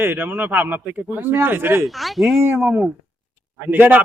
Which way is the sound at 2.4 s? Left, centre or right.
Right.